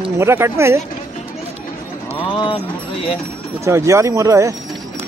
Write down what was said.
मुर्रा cut में है ये? हाँ, मुर्रा ही है। अच्छा, ये वाली मुर्रा है।